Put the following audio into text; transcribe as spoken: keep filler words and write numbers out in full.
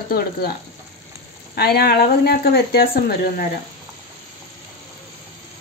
കൊടുക്കുക. അതിന് അളവിനൊക്കെ വ്യത്യാസം വരും അന്നേരം.